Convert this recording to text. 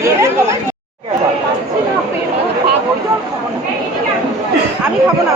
আমি খাবো না।